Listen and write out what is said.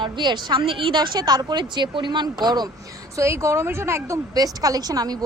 আর বিয়ের সামনে ঈদ আসছে, তারপরে যে পরিমাণ গরম, সো এই গরমের জন্য একদম বেস্ট কালেকশন আমি।